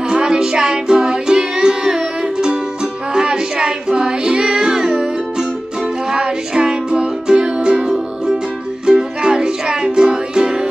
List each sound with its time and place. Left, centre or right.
0.1 s music: centre